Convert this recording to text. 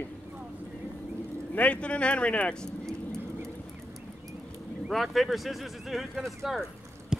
Nathan and Henry next. Rock, paper, scissors to see who's going to start.